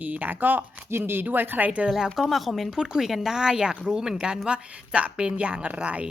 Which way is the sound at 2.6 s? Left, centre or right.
Centre.